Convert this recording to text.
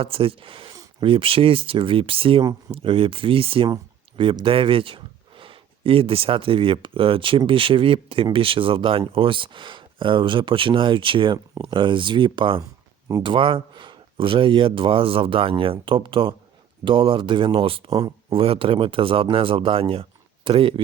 VIP 6, VIP 7, VIP 8, VIP 9 і 10 VIP. Чим більше VIP, тим більше завдань. Ось вже починаючи з VIP 2, вже є два завдання. Тобто долар 90 ви отримаєте за одне завдання. 3.